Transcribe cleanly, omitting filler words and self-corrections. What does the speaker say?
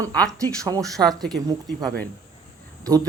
আর্থিক সমস্যার থেকে মুক্তি পাবেন।